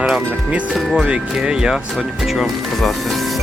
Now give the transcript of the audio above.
Панорамних місць у Львові, яке я сьогодні хочу вам показати.